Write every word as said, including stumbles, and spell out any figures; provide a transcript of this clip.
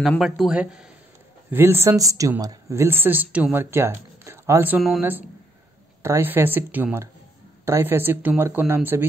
Number two है Wilson's tumour. Wilson's tumour क्या है? Also known as triphasic tumour. Triphasic tumour को नाम से भी।